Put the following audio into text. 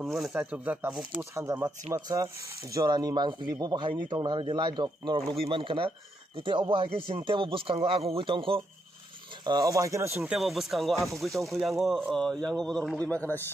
Phunuknani chaitokjak tabuk o sanja maksa maksa jorani mangpili bobo hai wngwi tong nahardi light rok norok nugwi mankha na. Tei obo hai khe chwng teibo bwskango agugwi tongkho. Obo hai kheno chwng teibo bwskango agugwi tongkho yango, yango bo norok nugwi mankha na.